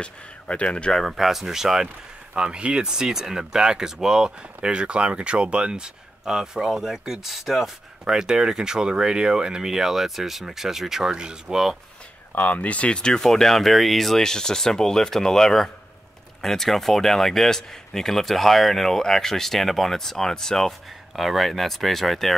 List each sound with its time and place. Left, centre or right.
0.0 s speech: left
1.0 s speech: centre
12.4 s speech: left
13.2 s speech: centre